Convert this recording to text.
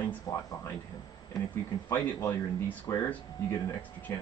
Spot behind him. And if you can fight it while you're in these squares, you get an extra chance.